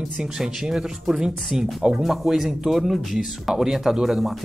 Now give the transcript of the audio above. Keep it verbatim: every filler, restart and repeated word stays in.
vinte e cinco centímetros por vinte e cinco, alguma coisa em torno disso. A orientadora do Matheus